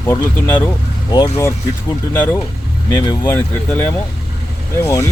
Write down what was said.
పొర్లుతున్నారు, over తిట్టుకుంటున్నారు. మేము ఎవరిని తిట్టలేము. మేము ఓన్లీ.